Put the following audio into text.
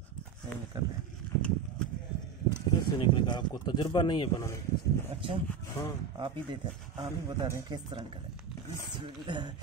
नहीं निकल रहा है। कैसे निकलेगा? आपको तजुर्बा नहीं है बनाने। अच्छा हाँ, आप ही देते, आप ही बता रहे हैं किस तरह निकला।